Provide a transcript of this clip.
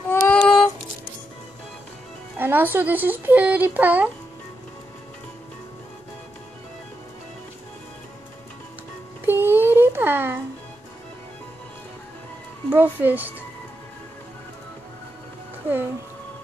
Oh. And also this is PewDiePie. PewDiePie. Brofist. Okay.